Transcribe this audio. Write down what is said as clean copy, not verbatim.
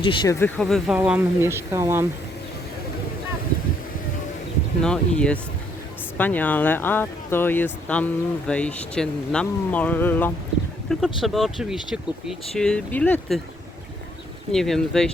Gdzie się wychowywałam, mieszkałam. No i jest wspaniale, a to jest tam wejście na molo. Tylko trzeba oczywiście kupić bilety. Nie wiem, wejść.